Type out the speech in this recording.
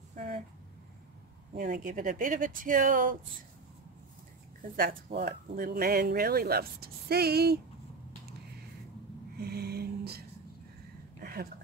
I'm going to give it a bit of a tilt because that's what little man really loves to see. And I have